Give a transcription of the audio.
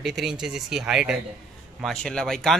33 inches इसकी height है माशाल्लाह भाई। कान।